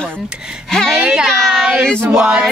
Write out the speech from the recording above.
Hey guys, what's